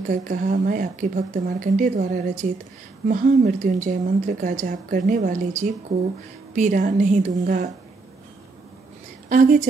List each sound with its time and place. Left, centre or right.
0.1 s speech: right
9.3 s speech: right